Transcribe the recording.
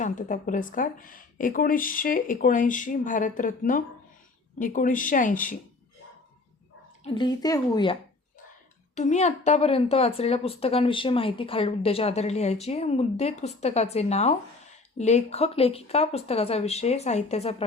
शांतता पुरस्कार 1979, भारतरत्न 1980. लिहिते होऊया. तुम्ही आत्तापर्यंत वाचलेल्या पुस्तकांविषयी माहिती खालील मुद्द्याच्या आधारे लिहायची. मुद्दे: पुस्तकाचे नाव, लेखक, लेखिका, पुस्तकाचा विषय, साहित्याचा प्रकार.